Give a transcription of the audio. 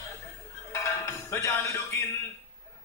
Lo jangan dudukin.